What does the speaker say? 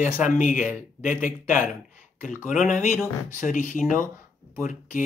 De San Miguel detectaron que el coronavirus se originó porque